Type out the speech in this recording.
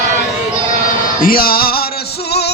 ইয়া রাসূল।